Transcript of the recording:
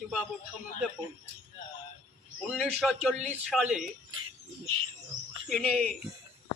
বাবুর সম্বন্ধে বলব। 1940 সালে তিনি।